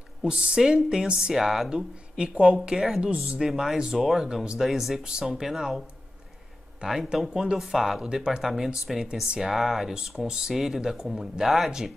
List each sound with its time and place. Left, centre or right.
0.2 s a woman's voice: centre
1.3 s speech: centre
1.7 s speech: centre
6.9 s speech: centre